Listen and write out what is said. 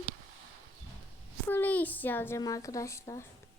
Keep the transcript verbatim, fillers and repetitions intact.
Please yazacağım arkadaşlar.